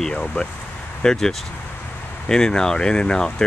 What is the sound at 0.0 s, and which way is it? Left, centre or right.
Speech, centre.